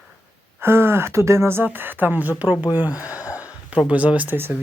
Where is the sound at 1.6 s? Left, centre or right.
Right.